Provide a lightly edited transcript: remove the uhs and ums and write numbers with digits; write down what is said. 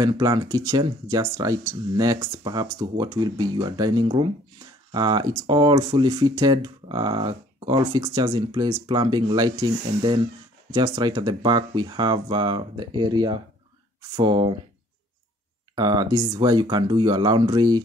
Open plan kitchen just right next perhaps to what will be your dining room. It's all fully fitted, all fixtures in place, plumbing, lighting, and then just right at the back we have the area for this is where you can do your laundry.